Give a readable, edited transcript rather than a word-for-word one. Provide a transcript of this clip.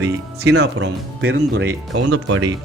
Seenapuram, Perundurai, Kavundapadi.